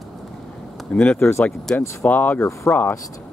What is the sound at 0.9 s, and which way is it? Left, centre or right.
Speech, centre.